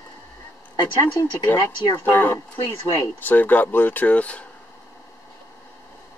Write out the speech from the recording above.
Attempting to connect to your phone. Please wait. So you've got Bluetooth.